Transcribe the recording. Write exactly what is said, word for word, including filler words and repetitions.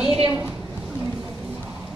Мире.